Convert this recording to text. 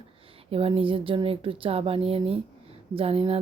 এবার নিজের জন্য একটু চা বানিয়ে নিই। জানি না।